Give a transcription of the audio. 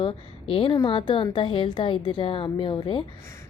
ಏನು ಮಾತು ಅಂತ ಹೇಳ್ತಾ ಇದ್ದೀರಾ ಅಮ್ಮಿಯವರೇ?